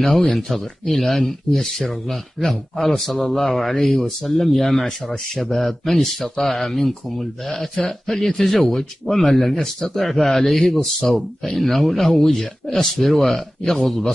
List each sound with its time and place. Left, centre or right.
0.0 s speech: centre